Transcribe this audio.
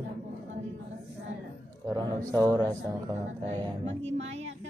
Karon ug sa oras sa among kamatayon. Amen. Maghimaya ka.